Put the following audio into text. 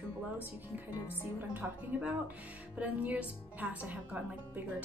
Below so you can kind of see what I'm talking about. But in years past, I have gotten like bigger.